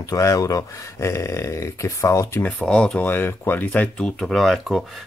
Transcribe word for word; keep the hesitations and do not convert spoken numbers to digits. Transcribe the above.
euro, eh, che fa ottime foto, eh, qualità e tutto, però ecco.